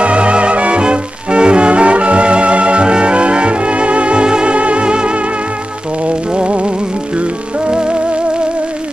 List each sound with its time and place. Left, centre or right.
0.0 s music: right